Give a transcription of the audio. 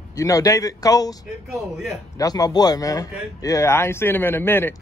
You know David Coles? David Cole, yeah. That's my boy, man. Okay. Yeah, I ain't seen him in a minute.